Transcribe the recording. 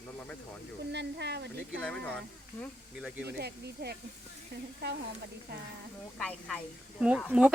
รถเราไม่ถอนอยู่ คุณนันทาสวัสดี วันนี้กินอะไรไม่ถอน มีอะไรกินวันนี้ ดีแท็กดีแท็กข้าวหอมสวัสดีค่ะ หมูไก่ไข่ หมูหมู